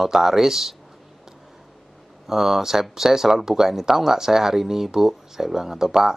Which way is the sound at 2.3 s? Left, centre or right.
Centre.